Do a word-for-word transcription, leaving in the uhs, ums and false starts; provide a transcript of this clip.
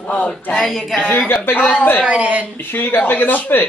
Oh, There you go. You sure you got big enough bit? Right in. You sure you got big enough bit?